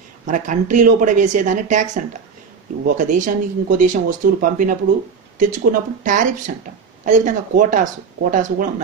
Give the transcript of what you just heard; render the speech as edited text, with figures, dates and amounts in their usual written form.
మన కంట్రీ లోపల వేసేదాన్ని ట్యాక్స్ అంట. ఒక దేశానికి ఇంకో దేశం వస్తువులు పంపినప్పుడు తెచ్చుకున్నప్పుడు టారిఫ్స్ అంటాం. అదేవిధంగా కోటాసు కూడా.